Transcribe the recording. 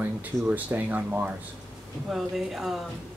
To or staying on Mars? Well, they